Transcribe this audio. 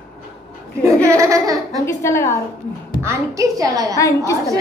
എനിക്കിഷ്ടമുള്ള കാറ്. എനിക്കിഷ്ടമുള്ള. എനിക്കിഷ്ടമുള്ള.